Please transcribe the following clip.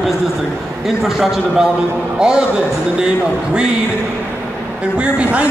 Business to infrastructure development, all of this in the name of greed, and we're behind.